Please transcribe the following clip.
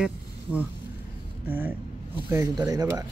Đúng không? Đấy, ok, chúng ta để lắp lại.